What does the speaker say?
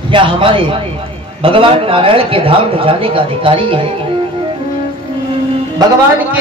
क्या हमारे भगवान नारायण के धाम में जाने का अधिकारी है? भगवान के।